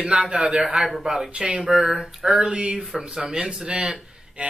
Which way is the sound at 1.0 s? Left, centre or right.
Centre.